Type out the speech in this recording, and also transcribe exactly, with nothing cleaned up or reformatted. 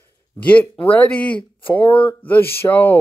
Get ready for the show.